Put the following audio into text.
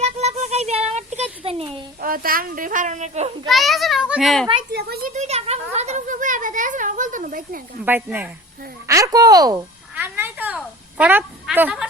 1 লাখ লাগাইবি আর আমার টিকা দিতে নেই। ও তান রেফার তাই আছে না ওগল। হ্যাঁ। বাইক লে কইছি তুই টাকা সাদের উপরে বয়া বেদা আছে না ওগল তো না বাইক না। বাইত না আর কো। আর নাই তো। করা তো।